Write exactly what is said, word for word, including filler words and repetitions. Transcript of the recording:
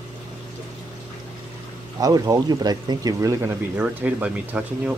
I would hold you, but I think you're really gonna be irritated by me touching you.